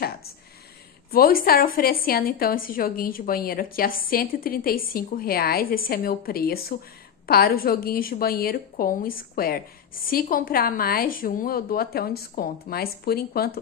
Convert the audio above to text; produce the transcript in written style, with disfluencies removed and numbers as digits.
Vou estar oferecendo, então, esse joguinho de banheiro aqui a R$ 135, esse é meu preço para os joguinhos de banheiro com Square. Se comprar mais de um, eu dou até um desconto, mas por enquanto